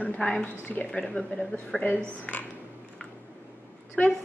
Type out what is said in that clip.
Sometimes just to get rid of a bit of the frizz. Twist.